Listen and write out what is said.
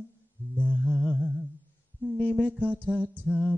Na nimekata tamaa.